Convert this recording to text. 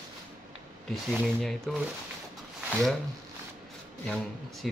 Di sininya itu dia yang